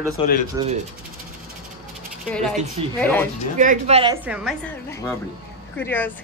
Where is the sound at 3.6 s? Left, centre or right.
Right; by 4.5 s centre.